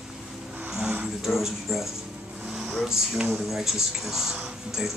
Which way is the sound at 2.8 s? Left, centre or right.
Centre.